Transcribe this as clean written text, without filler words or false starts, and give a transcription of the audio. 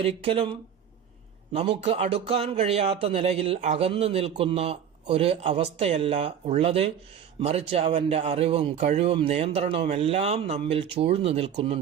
ഒരിക്കലും നമുക്ക് അടുക്കാൻ കഴിയാത്ത നിലയിൽ അകന്നു നിൽക്കുന്ന ഒരു അവസ്ഥയല്ല ഉള്ളത്. മറിച്ച് അവന്റെ അറിവും കഴിവും നിയന്ത്രണവുമെല്ലാം നമ്മിൽ ചൂഴ്ന്നു നിൽക്കുന്നുണ്ട്.